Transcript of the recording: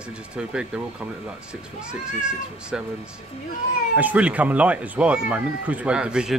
They're just too big. They're all coming at like 6'6s, 6'7s. It's really come light as well at the moment, the cruiserweight division.